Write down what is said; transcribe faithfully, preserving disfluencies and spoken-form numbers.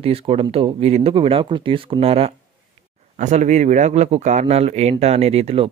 తీసుకోవడంతో వీరెందుకు విడాకులు తీసుకున్నారా, అసలు వీరి విడాకులకు కారణాలు ఏంటా అనే రీతిలో.